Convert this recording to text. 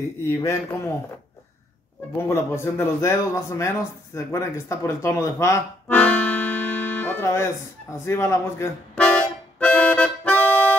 Y ven cómo pongo la posición de los dedos más o menos. Se acuerdan que está por el tono de fa. Otra vez, así va la música.